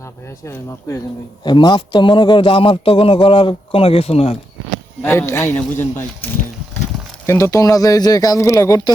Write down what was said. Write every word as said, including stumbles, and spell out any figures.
না ভাই, আছে, মাফ করে দেন ভাই। এ মাফ তো মনে করো যে আমার তো কোনো করার কোনো কিছু না। ভাই, আমরা যাই না, বুঝেন ভাই। কিন্তু তোমরা যে এই যে কাজগুলো করতে।